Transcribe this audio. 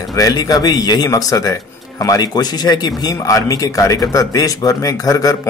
Rally का भी यही मकसद है। हमारी कोशिश है कि भीम आर्मी के कार्यकर्ता देश भर में घर घर।